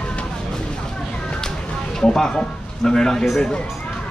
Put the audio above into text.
500块，两个人加买。